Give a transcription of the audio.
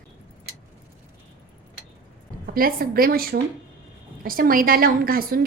आपल्याला सगळे मशरूम असे मैदा लावून घासून.